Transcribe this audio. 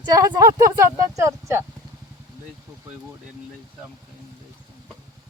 जाता जाता चर्चा. लई पपई गोड आहे, लई चामकं आहे, लई.